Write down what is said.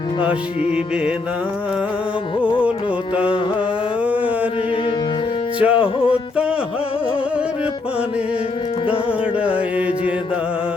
আসিবে না ভোলো তাহারে, চাহ তাহার পানে দাঁড়ায় যে।